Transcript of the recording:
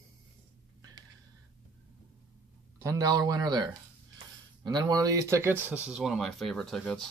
$10 winner there. And then one of these tickets. This is one of my favorite tickets.